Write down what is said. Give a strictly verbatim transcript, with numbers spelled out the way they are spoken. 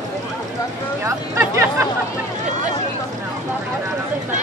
Yep.